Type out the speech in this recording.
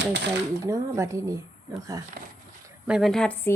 ไปใส่อีกเนาะบัดทีนี้เนาะค่ะ ไม้บรรทัดสี